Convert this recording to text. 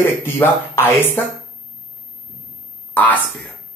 Directiva a esta? Áspera.